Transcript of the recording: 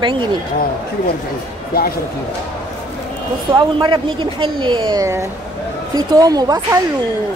40 جنيه. كيلو ب 40، في 10 كيلو. بصوا أول مرة بنيجي محل فيه توم وبصل.